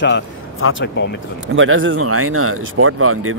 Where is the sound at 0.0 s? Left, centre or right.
Left.